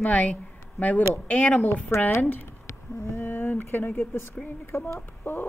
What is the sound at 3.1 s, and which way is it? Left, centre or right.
A woman's voice, left.